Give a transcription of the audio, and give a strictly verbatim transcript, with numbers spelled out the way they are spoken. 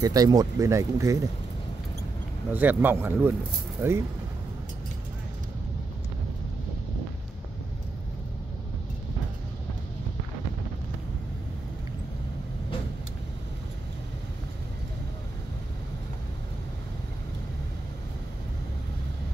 Cái tay một bên này cũng thế này, nó dẹt mỏng hẳn luôn đấy.